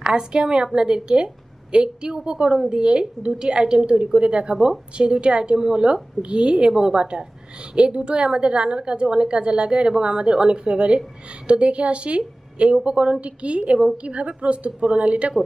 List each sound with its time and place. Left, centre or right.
0.0 s a woman's voice: right
6.7 s a woman's voice: centre
7.0 s a woman's voice: right